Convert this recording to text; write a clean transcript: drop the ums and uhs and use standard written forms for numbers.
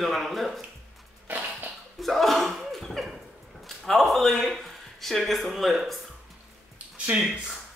Don't got no lips. So hopefully she'll get some lips. Cheeks.